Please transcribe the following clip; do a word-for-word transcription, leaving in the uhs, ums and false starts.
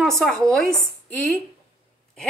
Nosso arroz e